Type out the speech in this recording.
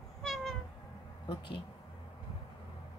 Okay.